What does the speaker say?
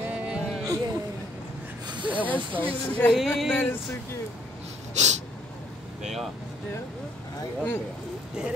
Yeah. That was so sweet. That is so cute. They are. Yeah. They up there.